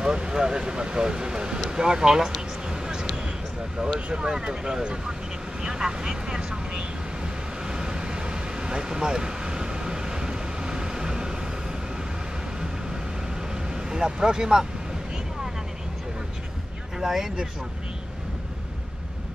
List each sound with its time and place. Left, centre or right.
0.0 s speech: right
2.7 s a sound: right
4.1 s speech: right
7.6 s vehicle: right
13.7 s speech: right
17.0 s speech: centre